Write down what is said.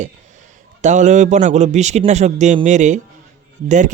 তাহলে ওই পোনাগুলো বিষ কীটনাশক দিয়ে মেরে 1.5।